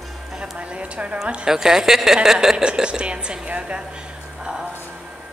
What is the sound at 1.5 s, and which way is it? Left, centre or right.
Speech, centre.